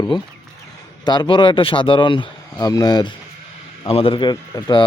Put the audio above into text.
করব। তারপরও একটা সাধারণ আপনার আমাদেরকে একটা।